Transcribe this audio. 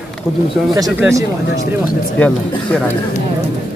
33 21 91. يلا سير على.